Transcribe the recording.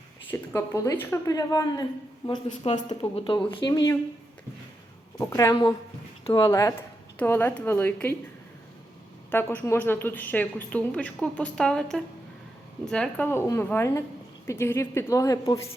Ще така поличка біля ванни, можна скласти побутову хімію. Окремо туалет. Туалет великий. Також можна тут ще якусь тумбочку поставити. Дзеркало, умивальник, підігрів підлоги по всій.